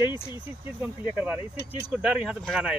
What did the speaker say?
इसी चीज़ को हम क्लियर करवा रहे हैं, इसी चीज़ को डर यहाँ से भगाना है।